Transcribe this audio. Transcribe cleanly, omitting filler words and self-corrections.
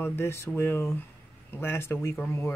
This will last a week or more.